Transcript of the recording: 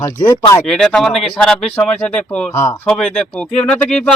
যে পায়। এটা তো আমার নাকি সারা বিশ্ব মানুষে দেখবো, সবাই দেখবো, কেউ না তো কি।